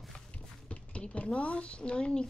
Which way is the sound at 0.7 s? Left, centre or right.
Left.